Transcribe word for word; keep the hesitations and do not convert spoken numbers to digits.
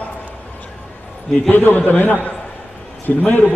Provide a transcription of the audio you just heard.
నీ తేజోవంతమైన చిన్మయ రూపం.